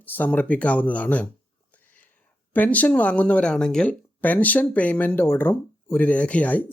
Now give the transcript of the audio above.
സമർപ്പിക്കാവുന്നതാണ്. Pension വാങ്ങുന്നവരാണെങ്കിൽ pension payment ഓർഡറും ഒരു രേഖയായി.